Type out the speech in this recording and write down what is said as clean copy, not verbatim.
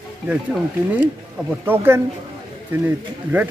Je chwng tini abo token chini Greater.